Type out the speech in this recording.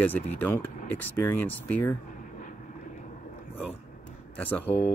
Because if you don't experience fear, well, that's a whole